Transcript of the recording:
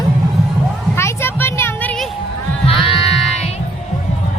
Hi చెప్పండి అందరికి. Hi.